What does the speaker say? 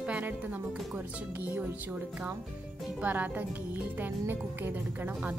പാനെടുത്ത് നമുക്ക് കുറച്ച് ഗീ ഒഴിച്ചു കൊടുക്കാം. ഈ പറാത്ത ഗീയിൽ തന്നെ കുക്ക് ചെയ്തെടുക്കണം.